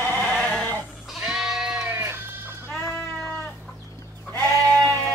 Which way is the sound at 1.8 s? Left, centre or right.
Right.